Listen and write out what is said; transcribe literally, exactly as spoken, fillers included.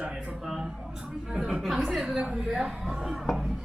애썼다. 맞아. 당신의 눈에 공부야?